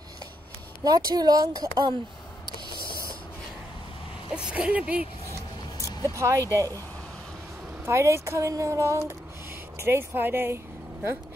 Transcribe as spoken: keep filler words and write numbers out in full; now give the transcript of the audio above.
Not too long, um, it's gonna be the Pi Day. Pi Day's coming along. Today's Pi Day, huh?